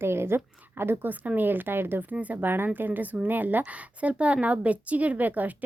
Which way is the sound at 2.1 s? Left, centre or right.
Right.